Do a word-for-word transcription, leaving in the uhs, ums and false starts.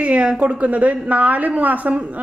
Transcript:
കൊടുക്കുന്നത് നാല് മാസം.